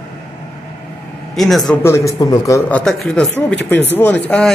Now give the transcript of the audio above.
І не зробили якусь помилку. А так людина зробить, і потім дзвонить, а.